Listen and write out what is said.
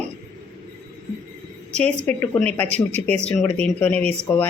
చేసి పెట్టుకున్న పచ్చిమిర్చి పేస్ట్ని కూడా దీంట్లోనే వేసుకోవాలి.